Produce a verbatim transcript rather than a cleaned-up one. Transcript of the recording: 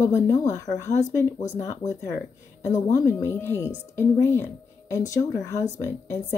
But Manoah her husband was not with her. And the woman made haste and ran and showed her husband and said,